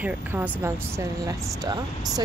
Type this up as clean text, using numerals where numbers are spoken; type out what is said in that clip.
Here at Carsevans for sale in Leicester. So